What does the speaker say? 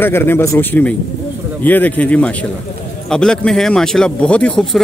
करने बस रोशनी में ही। ये देखें जी माशाल्लाह अबलक में है माशाल्लाह, बहुत ही खूबसूरत।